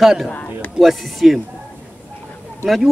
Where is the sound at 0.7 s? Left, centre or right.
Centre.